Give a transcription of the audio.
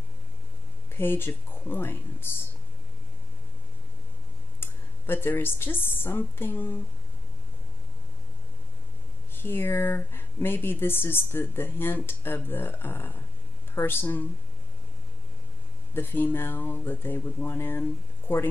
Page of Coins. But there is just something here. Maybe this is the hint of the person, the female that they would want in, courting.